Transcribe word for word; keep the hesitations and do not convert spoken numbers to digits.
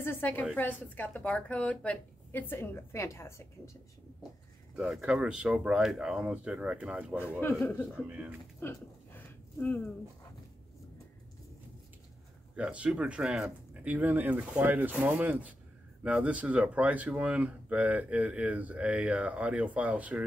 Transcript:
Is a second Like- press. It's got the barcode, but it's in fantastic condition. The cover is so bright, I almost didn't recognize what it was. I mean, Mm. got Supertramp, Even in the Quietest Moments. Now, this is a pricey one, but it is a uh, audiophile series.